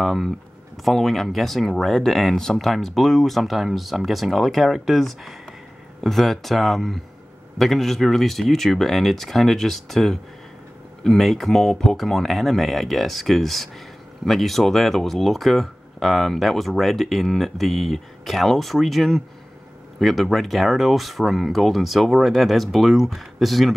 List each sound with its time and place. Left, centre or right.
0.0 s speech: centre
6.0 s speech: centre